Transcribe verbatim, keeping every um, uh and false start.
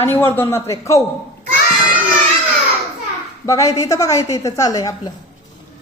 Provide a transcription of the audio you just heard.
आणि वर दोन मात्रे, खौ. बघा इथे, इथं बघा, इथे इथं चाललंय आपलं.